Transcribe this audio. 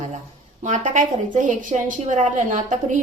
मग आता काय करायचं, हे 180वर आलं ना, आता प्री.